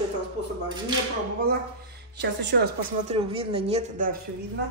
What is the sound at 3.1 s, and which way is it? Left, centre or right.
A woman's voice, centre.